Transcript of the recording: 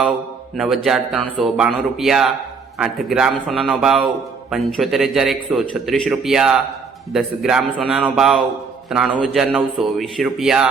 9392 રૂપિયા. 8 ગ્રામ સોનાનો ભાવ 75,136 રૂપિયા. 10 ગ્રામ સોનાનો ભાવ 93,920 રૂપિયા.